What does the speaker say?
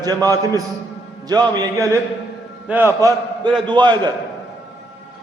Cemaatimiz camiye gelip ne yapar? Böyle dua eder.